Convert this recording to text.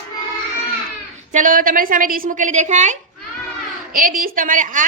ચલો, તમારી સામે ડીશ મૂકેલી દેખાય? એ ડીશ તમારે આ